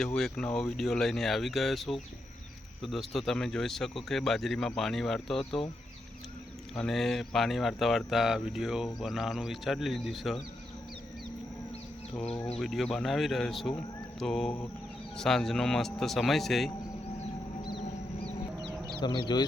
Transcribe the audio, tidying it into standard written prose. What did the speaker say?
હું એક નવો વિડીયો લઈને આવી ગયો છું. તો દોસ્તો, તમે જોઈ શકો કે બાજરીમાં પાણી વાળતો હતો અને પાણી વાળતા વાળતા વિડીયો બનાવવાનું વિચારી લીધું છે, તો હું વિડીયો બનાવી રહ્યો છું. તો સાંજનો મસ્ત સમય છે, તમે જોઈ.